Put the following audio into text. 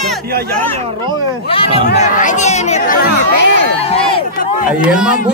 Tía ya le agarró, Ahí viene para Ahí el mambo.